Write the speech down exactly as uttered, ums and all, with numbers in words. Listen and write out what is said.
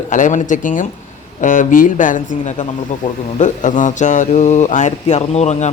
Alignment ചെക്കിങ്ങും wheel ബാലൻസിങ്ങിനൊക്കെ നമ്മളിപ്പോൾ കൊടുക്കുന്നുണ്ട്. അതെന്ന് വെച്ചാൽ ഒരു ആയിരത്തി അറുന്നൂറ്.